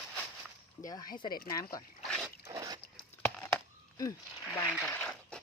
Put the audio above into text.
เดี๋ยวให้เสด็จน้ำก่อน วางก่อน